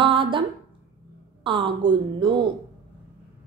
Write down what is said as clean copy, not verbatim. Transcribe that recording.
ആകുന്നു.